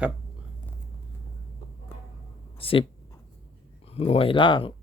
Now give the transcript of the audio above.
ครับ10หน่วยล่าง